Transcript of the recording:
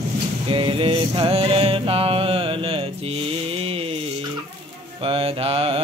Girdhar Lal ji पधारो।